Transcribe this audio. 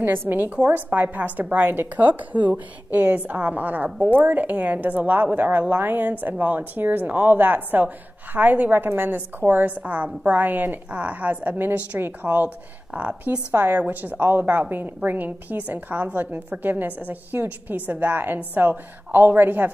Mini course by Pastor Brian DeCook, who is on our board and does a lot with our alliance and volunteers and all that. So highly recommend this course. Brian has a ministry called Peacefire, which is all about bringing peace and conflict, and forgiveness is a huge piece of that. And so already have